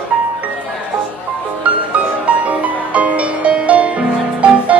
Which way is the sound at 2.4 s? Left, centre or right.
Right.